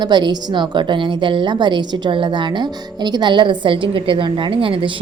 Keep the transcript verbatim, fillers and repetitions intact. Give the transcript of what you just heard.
പരീക്ഷിച്ച് നോക്കാം കേട്ടോ. ഞാൻ ഇതെല്ലാം പരീക്ഷിച്ചിട്ടുള്ളതാണ്. എനിക്ക് നല്ല റിസൾട്ടും കിട്ടിയതുകൊണ്ടാണ് ഞാനിത്.